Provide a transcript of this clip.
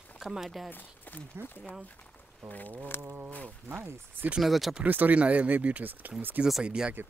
Kama dad. Yeah. Oh, nice. Si tunaweza chapa tu story na yeye, maybe tumsikize side yake.